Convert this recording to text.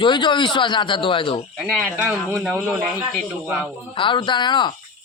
જોઈ જો, વિશ્વાસ ના થતો હોય તો. અને આ તો હું નવનો નહીં કે તું આવું. સારું તાને હેણો.